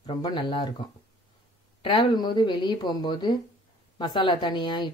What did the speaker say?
ரொம்ப நல்லாயிருக்கும். ட்ராவல் போது வெளியே போகும்போது மசாலா தனியாக,